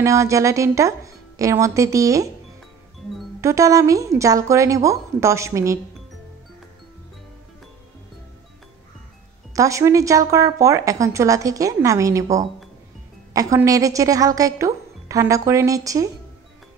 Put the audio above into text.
নেওয়া জেলাটিনটা এর মধ্যে দিয়ে টোটাল আমি জাল করে নেব 10 মিনিট। 10 মিনিট জাল করার পর এখন চুলা থেকে নামিয়ে নেব। এখন নেড়ে চেড়ে হালকা একটু ঠান্ডা করে নিচ্ছি।